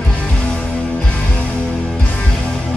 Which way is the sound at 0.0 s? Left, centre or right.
Centre.